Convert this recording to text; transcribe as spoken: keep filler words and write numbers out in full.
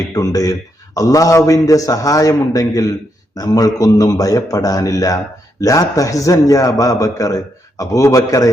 ട്ടുണ്ട്. അള്ളാഹുവിന്റെ സഹായമുണ്ടെങ്കിൽ നമ്മൾക്കൊന്നും ഭയപ്പെടാനില്ല. ലാ തഹ്സൻ യാ അബാബക്കർ, അബൂബക്കറെ.